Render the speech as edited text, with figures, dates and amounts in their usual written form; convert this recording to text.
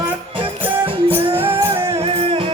സത്യം തന്നെ.